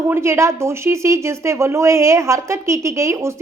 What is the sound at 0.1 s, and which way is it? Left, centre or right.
Speech, right.